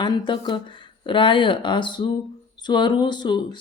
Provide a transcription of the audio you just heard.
आंतकराय स्वरू.